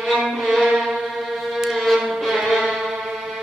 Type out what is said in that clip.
(no speech)